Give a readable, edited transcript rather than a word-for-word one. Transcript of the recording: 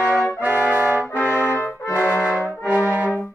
(no speech)